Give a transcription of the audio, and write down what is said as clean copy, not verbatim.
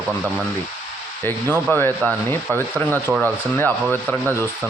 కొంతమంది. యజ్ఞోపవేతాన్ని పవిత్రంగా చూడాల్సింది అపవిత్రంగా చూస్తున్నారు.